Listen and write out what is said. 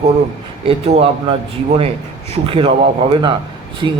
করুন, এতেও আপনার জীবনে সুখের অভাব হবে না। সিংহ।